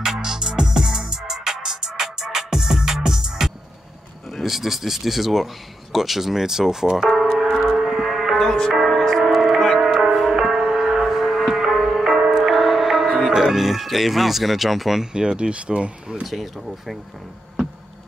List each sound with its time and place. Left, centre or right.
0.0 s music: centre
4.3 s speech: centre
7.3 s a sound: centre
8.4 s music: centre
9.2 s music: centre
13.3 s speech: centre
15.1 s speech: centre
16.3 s speech: centre